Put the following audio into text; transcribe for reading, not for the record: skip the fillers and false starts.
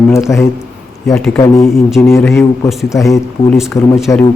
मिळत आहेत. या ठिकाणी इंजिनियरही उपस्थित आहेत, पोलीस कर्मचारी.